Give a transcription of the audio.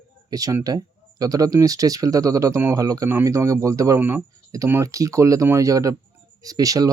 পেছনটায়। যতটা তুমি স্ট্রেচ ফেলতে ততটা তোমার ভালো, কেন আমি তোমাকে বলতে পারবো না যে তোমার কী করলে তোমার ওই জায়গাটা স্পেশাল।